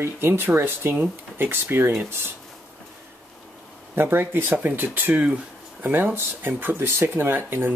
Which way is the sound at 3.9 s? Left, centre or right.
Right.